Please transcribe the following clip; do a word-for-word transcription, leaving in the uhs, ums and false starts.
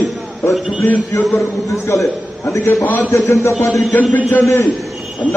Jubilee నియోజకవర్గం గుర్తుంచుకోవాలి. అందుకే భారతీయ జనతా పార్టీని గెలిపించండి.